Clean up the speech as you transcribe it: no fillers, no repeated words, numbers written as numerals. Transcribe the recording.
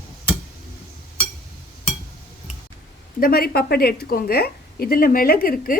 இந்த மாதிரி பப்பட் எடுத்துக்கோங்க. இதில் மிளகு இருக்குது.